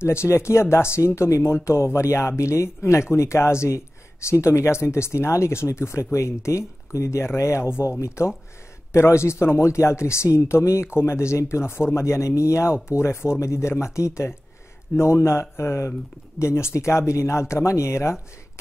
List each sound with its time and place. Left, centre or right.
0.0 s speech: left